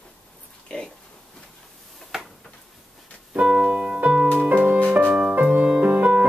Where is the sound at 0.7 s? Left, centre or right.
Left.